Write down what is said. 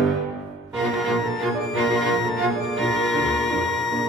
(no speech)